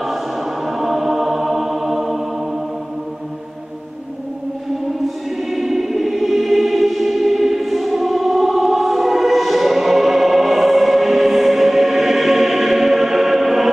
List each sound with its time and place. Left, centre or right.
0.0 s choir: centre
4.9 s choir: centre